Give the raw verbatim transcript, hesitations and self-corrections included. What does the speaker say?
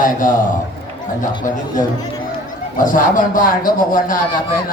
ก็ ขยับไปนิดนึง ภาษาบ้านๆก็บอกว่าน่าจะเป็น